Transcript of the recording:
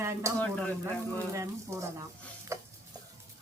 தான் போடணும், 100 கிராமும் போடலாம்.